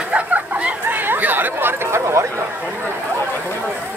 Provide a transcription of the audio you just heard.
いや、あれもあれで体悪いな。